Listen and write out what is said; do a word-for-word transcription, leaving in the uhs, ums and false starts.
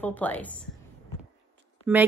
Place. Make